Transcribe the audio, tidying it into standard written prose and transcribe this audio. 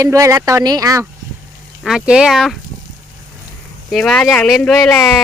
นด้วยแล้วตอนนี้เอา เจ๊เอา เจ๊ว่าอยากเล่นด้วยแล้